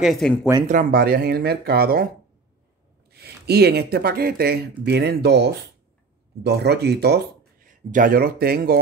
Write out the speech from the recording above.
Que se encuentran varias en el mercado. Y en este paquete vienen dos rollitos. Ya yo los tengo.